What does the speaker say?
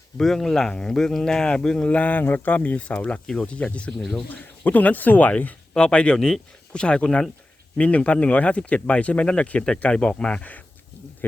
เบื้องหลังเบื้องหน้าเบื้องล่างแล้วก็มีเสาหลักกิโลที่ใหญ่ที่สุดในโลกโอ้ยตรงนั้นสวย เราไปเดี๋ยวนี้ ผู้ชายคนนั้นมี 1,157 ใบใช่ไหมนั่นน่ะเขียนแต่ไกลบอกมา